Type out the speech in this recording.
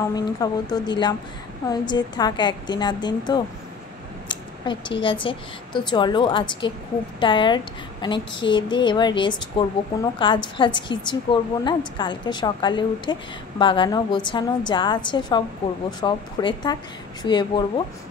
Chowmein খাবো তো দিলাম, ওই যে থাক একদিন আর দিন তো ঠিক আছে। তো চলো, আজকে খুব টায়ার্ড, মানে খেয়ে দিয়ে এবার রেস্ট করব, কোনো কাজ ফাজ কিছু করব না। কালকে সকালে উঠে বাগানো গোছানো যা আছে সব করব, সব পড়ে থাক, শুয়ে পড়বো।